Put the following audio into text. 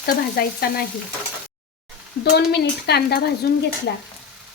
भाजायचा नाही. 2 मिनिट कांदा भाजून घेतला.